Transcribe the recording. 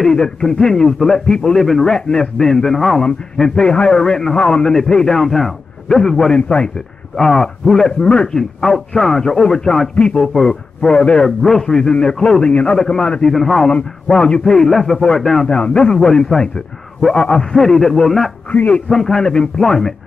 That continues to let people live in rat nest dens in Harlem and pay higher rent in Harlem than they pay downtown. This is what incites it. Who lets merchants outcharge or overcharge people for their groceries and their clothing and other commodities in Harlem while you pay lesser for it downtown. This is what incites it. A city that will not create some kind of employment.